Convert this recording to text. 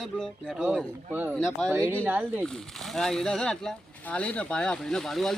પેલો બેઠો હોય છે. એના ફાયદા પૈણીને હાલ દેજો. હા, એડા છે ને આટલા આ લઈને ભાઈ, આ ભાઈને ભાડું આલ.